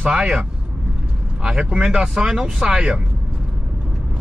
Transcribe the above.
Saia. A recomendação é não saia.